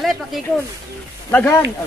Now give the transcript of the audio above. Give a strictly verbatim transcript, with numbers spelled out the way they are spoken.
Pakigol. Daghan.